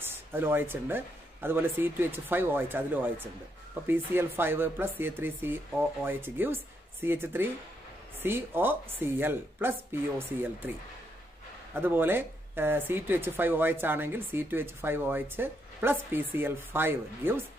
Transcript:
അതിൽ OH ഉണ്ട്. അതുപോലെ C2H5OH, അതിൽ OH ഉണ്ട്. അപ്പോൾ PCl5 plus CH3COOH gives CH3COCl plus POCl3. അതുപോലെ C2H5OH ആണെങ്കിൽ C2H5OH plus PCl5 gives.